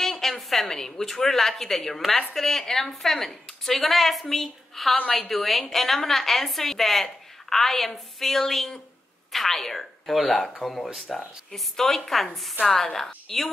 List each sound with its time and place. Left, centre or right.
0.0 s a sound: centre
0.7 s a woman's voice: centre
4.9 s a woman's voice: left
5.3 s a woman's voice: centre